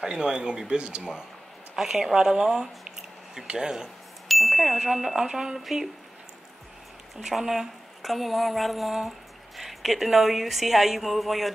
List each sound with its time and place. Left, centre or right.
0.0 s speech: centre
1.8 s a woman's voice: centre
4.3 s a woman's voice: centre
7.2 s a woman's voice: centre